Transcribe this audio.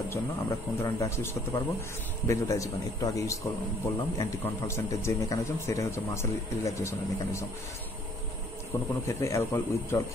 জন্য আমরা কোন ধরনের ড্রাগস ইউজ করতে পারবো? বেনজোডাইজেপাইন। একটু আগে ইউজ বললাম অ্যান্টিকনভালসেন্টের যে মেকানিজম সেটা হচ্ছে মাসেল রিল্যাক্সেশনের মেকানিজম। কোনো কোনো ক্ষেত্রে অ্যালকোহল উইথড্রল।